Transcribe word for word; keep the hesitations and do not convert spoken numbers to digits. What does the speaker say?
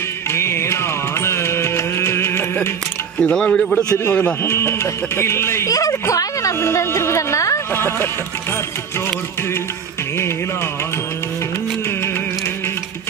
மேலான. இதெல்லாம் வீடியோ போட்டு சரி மகன் தான். இல்லை. ஏன் அது குழந்தை நான் பின்ன திருப்புதானா? கற்றோர்க்கு மேலான.